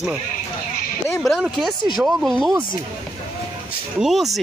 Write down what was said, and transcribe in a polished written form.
Lembrando que esse jogo, Luze,